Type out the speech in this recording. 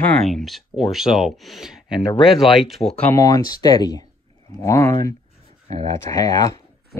Times or so. And the red lights will come on steady. One, and that's a half.